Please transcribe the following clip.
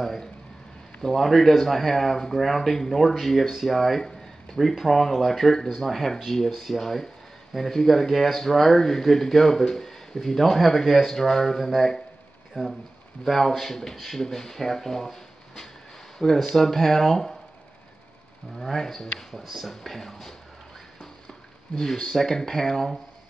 The laundry does not have grounding nor GFCI. Three-prong electric does not have GFCI. And if you got a gas dryer, you're good to go. But if you don't have a gas dryer, then that valve should have been capped off. We got a sub panel. All right, so what sub panel? This is your second panel.